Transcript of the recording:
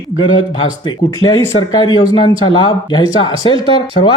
गरज भासते. कुठल्याही सरकारी योजनांचा लाभ घ्यायचा असेल तर सर्वात